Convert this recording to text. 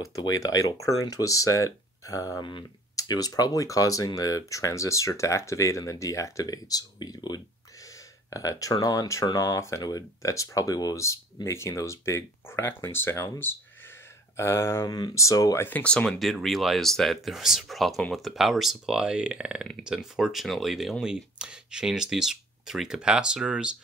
With the way the idle current was set, it was probably causing the transistor to activate and then deactivate. So we would turn on, turn off, and that's probably what was making those big crackling sounds. So I think someone did realize that there was a problem with the power supply, and unfortunately they only changed these three capacitors.